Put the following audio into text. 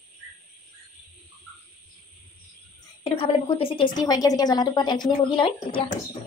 এইটো খাবলৈ বহুত বেছি টেষ্টি হয়গৈ যেতিয়া জ্বলাটো পূৰা তেলখিনি শুহি লয় তেতিয়া।